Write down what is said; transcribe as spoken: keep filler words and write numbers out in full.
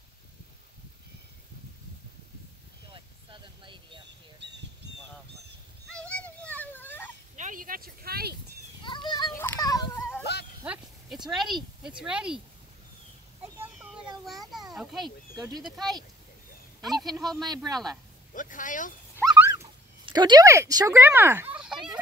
I feel like a southern lady up here. Mama. No, you got your kite. Look, look, it's ready. It's ready. Okay, go do the kite. And you can hold my umbrella. Look, Kyle. Go do it. Show Grandma.